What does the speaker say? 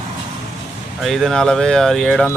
546 700.